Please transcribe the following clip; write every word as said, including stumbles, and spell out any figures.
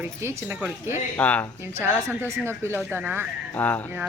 కొడుక్కి, చిన్న కొడుక్కి. ఆ, నేను చాలా సంతోషంగా ఫీల్ అవుతానా. ఆ. నేను.